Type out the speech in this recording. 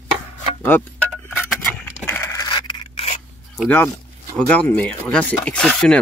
Hop. Regarde, regarde, mais regarde, c'est exceptionnel.